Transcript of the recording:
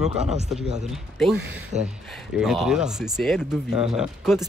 Meu canal, você tá ligado, né? Tem? É, eu entrei lá. Nossa, sério? Duvido. Aham. Quantas